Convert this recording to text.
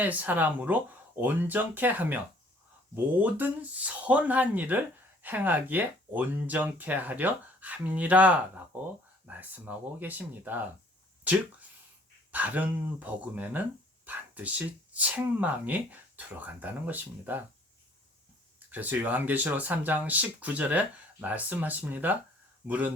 사람으로 온전케 하며 모든 선한 일을 행하기에 온전케 하려 함이니라 라고 말씀하고 계십니다. 즉, 바른 복음에는 반드시 책망이 들어간다는 것입니다. 그래서 요한계시록 3장 19절에 말씀하십니다. 무릇